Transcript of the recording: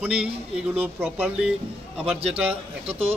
এখনই এগুলো প্রপারলি আবার যেটা একটা তো।